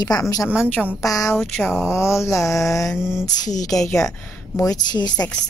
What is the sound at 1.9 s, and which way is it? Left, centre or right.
A woman's voice, left.